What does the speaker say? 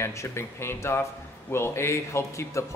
And chipping paint off will A, help keep the